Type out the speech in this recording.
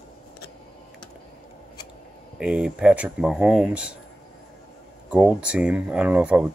A Patrick Mahomes gold team. I don't know if I would